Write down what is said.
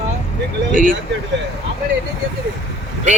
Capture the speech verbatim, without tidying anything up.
தெரியுது.